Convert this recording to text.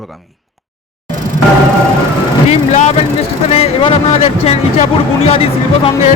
Team love and স্টেশনে এবার আপনারা দেখছেন ইছাপুর বুনিয়াদী শিল্প সংঘের।